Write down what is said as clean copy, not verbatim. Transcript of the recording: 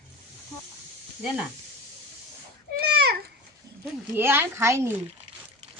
দে না, দে, আমি খাইনি।